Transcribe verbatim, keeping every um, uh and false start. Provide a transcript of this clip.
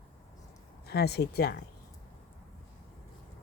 ค่าใช้จ่าย